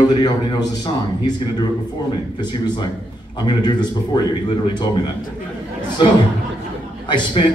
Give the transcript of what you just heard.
That he already knows the song. He's going to do it before me, because he was like, I'm going to do this before you. He literally told me that. So I spent